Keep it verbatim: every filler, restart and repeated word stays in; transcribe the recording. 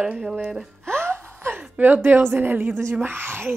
Galera. Meu Deus, ele é lindo demais.